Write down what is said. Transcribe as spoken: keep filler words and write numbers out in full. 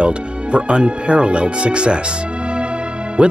For unparalleled success.